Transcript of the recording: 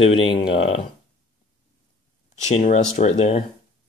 Pivoting chin rest right there.